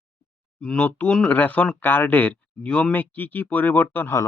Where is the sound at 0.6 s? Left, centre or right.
Left.